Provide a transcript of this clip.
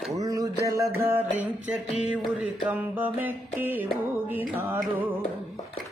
ఉళ్ళు జలధరించటి ఉరి కంబమెక్కి ఊగినారు.